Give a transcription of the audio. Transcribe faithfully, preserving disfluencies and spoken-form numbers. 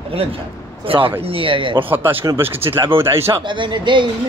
غلبتها. صافي. والخطه شكون باش كنتي تلعبها ود عيشه؟ لعب أنا دايما.